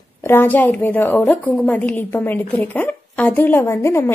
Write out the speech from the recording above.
ராஜா ஆயுர்வேதாவோட குங்குமாதி லீப்பம் எடுத்திருக்கேன். அதில் வந்து நம்ம